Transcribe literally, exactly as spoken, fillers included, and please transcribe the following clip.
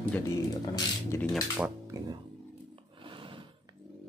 Jadi apa namanya, jadi nyepot gitu.